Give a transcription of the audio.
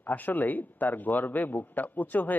আসলেই তার গর্বে বুকটা উঁচু হয়ে।